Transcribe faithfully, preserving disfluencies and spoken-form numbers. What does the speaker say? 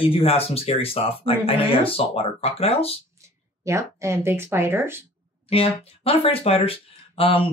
You do have some scary stuff. I, I know you have saltwater crocodiles. Yep, and big spiders. Yeah, not afraid of spiders. Um,